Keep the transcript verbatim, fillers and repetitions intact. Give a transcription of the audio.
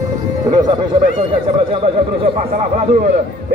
Beleza, P G já se apresenta, já cruzou, passa lavradura.